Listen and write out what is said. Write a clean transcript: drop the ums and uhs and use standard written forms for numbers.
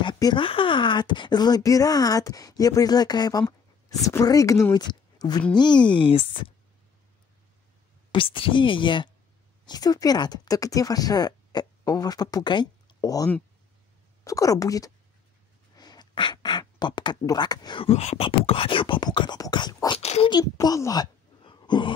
Я пират, злой пират. Я предлагаю вам спрыгнуть вниз. Быстрее. Если вы пират, то где ваш попугай? Он скоро будет. Папка, дурак. Попугай, попугай, попугай. Чуть не упала.